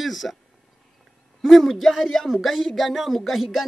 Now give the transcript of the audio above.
Mwe mujya hariya mugahigana mugahigana.